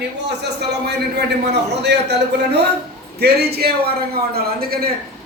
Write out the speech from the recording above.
నివాస స్థలమైనటువంటి మన హృదయ తలుపులను తెరిచే వారంగా ఉండాలి. అందుకనే.